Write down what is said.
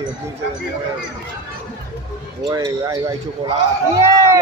Dulce de nuevo. Vuelve, ahí va el chocolate.